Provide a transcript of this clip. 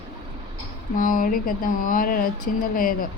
మా వాడి కథ ఓఆర్ఆర్ వచ్చిందో లేదో.